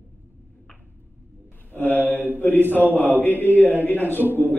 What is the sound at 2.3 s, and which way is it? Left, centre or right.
A man's voice, left.